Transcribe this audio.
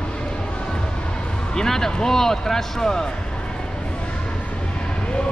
И надо... Вот, хорошо.